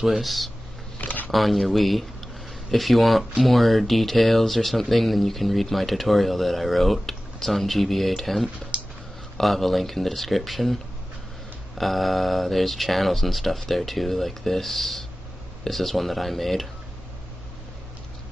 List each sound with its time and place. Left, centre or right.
0.0 s speech: centre
1.0 s a sound: left
1.3 s speech: centre
8.7 s a sound: right
9.4 s speech: centre
11.8 s speech: centre